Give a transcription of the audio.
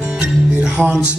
It haunts.